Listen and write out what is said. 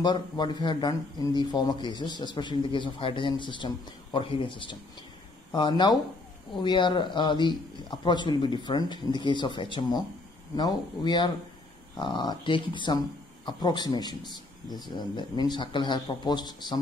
What we have done in the former cases, especially in the case of hydrogen system or helium system. Now we are the approach will be different in the case of HMO. Now we are taking some approximations. This that means Huckel has proposed some